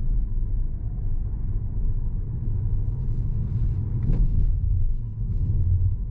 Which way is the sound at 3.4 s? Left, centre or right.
Centre.